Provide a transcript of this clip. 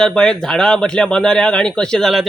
पळय झाडां बसल्या बंदाऱ्याक आनी कशें जाला.